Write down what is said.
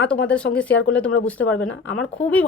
তোমাদের সঙ্গে শেয়ার করলে তোমরা বুঝতে পারবে না। আমার খুবই।